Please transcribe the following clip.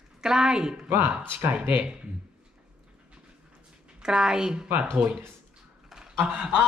ใกล้ は近いで、ไกล は遠いです。あ。